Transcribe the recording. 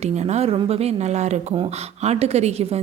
ரொம்பவே நல்லாயிருக்கும். ஆட்டுக்கறிக்கு.